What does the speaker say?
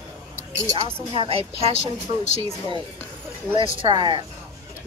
We also have a passion fruit cheesecake. Let's try it.